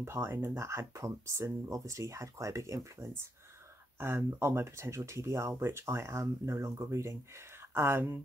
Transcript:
Part in, and that had prompts and obviously had quite a big influence on my potential TBR, which I am no longer reading.